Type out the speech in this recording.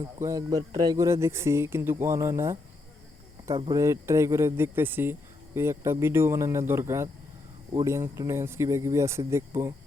কয়েকবার ট্রাই করে দেখছি, কিন্তু অন হয় না। তারপরে ট্রাই করে দেখতেছি ওই একটা ভিডিও বানানোর দরকার, অডিয়েন্স টডিয়েন্স কীভাবে কীভাবে আছে দেখবো।